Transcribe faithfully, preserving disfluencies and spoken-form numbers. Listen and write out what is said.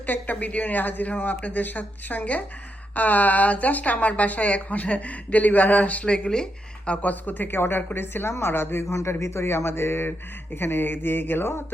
একটা ভিডিও নিয়ে হাজির হলাম আপনাদের সঙ্গে। জাস্ট আমার বাসায় এখন ডেলিভারি আসলো এগুলি। কস্টকো থেকে অর্ডার করেছিলাম, ওরা দুই ঘন্টার ভিতরেই আমাদের এখানে দিয়ে গেল। তো।